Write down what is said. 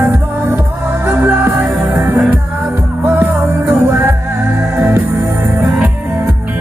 Long walk of life, and up along the way.